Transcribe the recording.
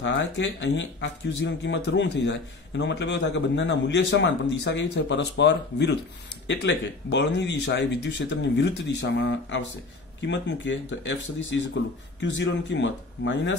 થાય કે અહીં આ Q0 કિંમત ઋણ થઈ જાય. એનો મતલબ એવો થાય કે બંનેના મૂલ્ય સમાન, પણ દિશા કેવી થાય? પરસ્પર વિરુદ્ધ. એટલે કે બળની દિશા એ વિદ્યુત ક્ષેત્રની વિરુદ્ધ દિશામાં આવશે. કિંમત મૂકીએ તો એફ સદિશ is equal Q0 ની કિંમત માઇનસ.